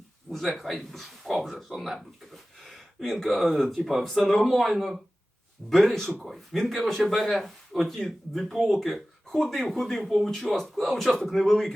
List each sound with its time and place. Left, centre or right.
0.3 s speech: centre